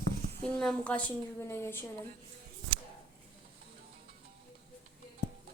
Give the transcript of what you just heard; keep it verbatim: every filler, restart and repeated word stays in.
Bilmem kaçıncı güne geçelim.